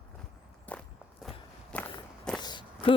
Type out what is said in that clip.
그